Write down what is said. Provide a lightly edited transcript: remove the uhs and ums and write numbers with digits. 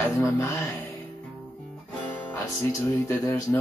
Out of my mind. I'll see to it that there's no.